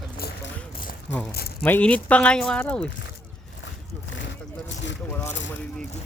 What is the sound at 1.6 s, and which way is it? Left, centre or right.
Speech, centre.